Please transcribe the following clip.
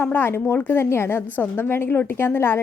നമ്മുടെ അനുമോൾക്ക് തന്നെയാണ്. അത് സ്വന്തം വേണമെങ്കിൽ ഒട്ടിക്കാമെന്ന്.